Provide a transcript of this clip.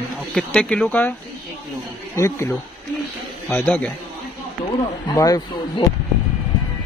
और कितने किलो का है? 1 किलो। फ़ायदा क्या है? बाय।